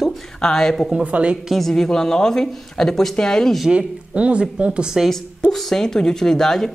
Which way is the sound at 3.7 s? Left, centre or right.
Right.